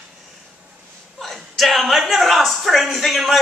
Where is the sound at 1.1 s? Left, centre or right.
Centre.